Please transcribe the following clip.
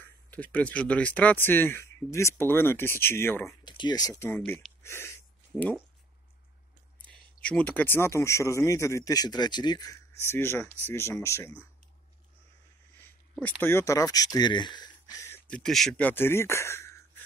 Тобто, в принципі, вже до реєстрації 2,5 тисячі євро. Такий ось автомобіль. Ну, чому така ціна? Тому що, розумієте, 2003 рік, свіжа, свіжа машина. Ось Toyota RAV4. 2005 рік.